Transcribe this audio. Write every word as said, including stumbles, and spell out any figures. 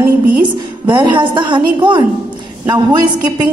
Honey bees, where has the honey gone? Now who is keeping